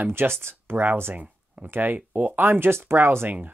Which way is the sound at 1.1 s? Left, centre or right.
Right.